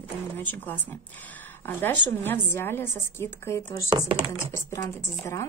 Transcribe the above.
Витамины очень классные. А дальше у меня взяли со скидкой, тоже сейчас идут антиперспиранты, дезодорант.